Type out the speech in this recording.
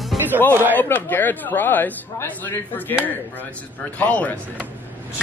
Whoa, don't open up Garrett's prize. That's literally for Garrett, bro. It's his birthday present.